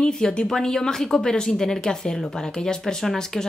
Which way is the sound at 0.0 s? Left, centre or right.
Centre.